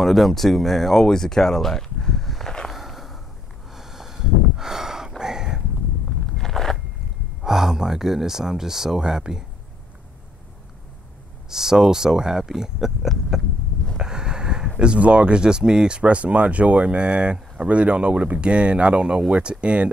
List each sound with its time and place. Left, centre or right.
0.0 s speech: centre
2.7 s a sound: centre
3.7 s snort: centre
5.2 s a sound: centre
6.3 s walk: centre
7.4 s speech: centre
11.5 s speech: centre
13.9 s a sound: centre
14.8 s speech: right